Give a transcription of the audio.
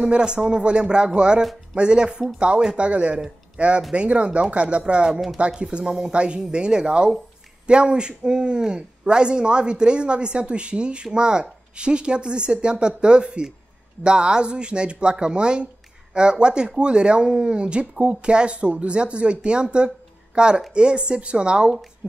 Numeração eu não vou lembrar agora, mas ele é full tower, tá, galera? É bem grandão, cara, dá pra montar aqui, fazer uma montagem bem legal. Temos um Ryzen 9 3900X, uma X570 TUF da Asus, né, de placa-mãe. O water cooler é um Deepcool Castle 280, cara, excepcional.